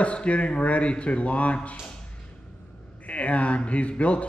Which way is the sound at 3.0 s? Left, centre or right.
Left.